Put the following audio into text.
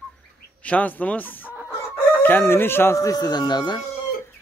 Şanslımız kendini şanslı hissedenlerden.